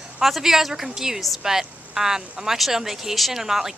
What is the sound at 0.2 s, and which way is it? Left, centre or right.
Speech, centre.